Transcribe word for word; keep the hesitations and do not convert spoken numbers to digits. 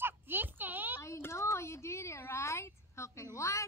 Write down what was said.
I know, you did it, right? Okay, one.